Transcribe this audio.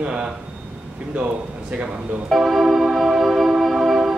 Phím đô, bạn sẽ gặp âm đô.